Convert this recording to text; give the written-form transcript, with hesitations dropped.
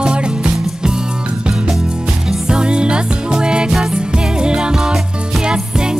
Son los juegos del amor que hacen.